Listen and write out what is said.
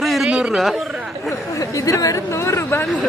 200 രൂപ. ഇതിന് വെറും 100 രൂപ.